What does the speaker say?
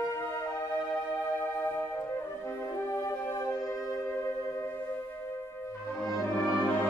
(no speech)